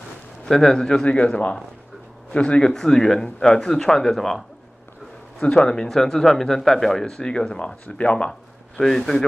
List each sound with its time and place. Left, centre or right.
0.5 s speech: centre
2.7 s speech: centre
5.4 s speech: left